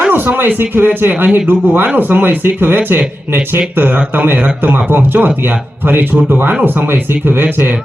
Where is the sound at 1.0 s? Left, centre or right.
Right.